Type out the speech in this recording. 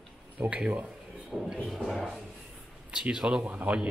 OK 喎，廁所都還可以。